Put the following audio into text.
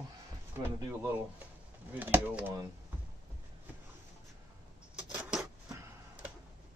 I'm going to do a little video on